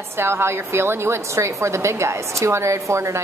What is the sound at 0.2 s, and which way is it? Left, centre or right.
A woman's voice, right.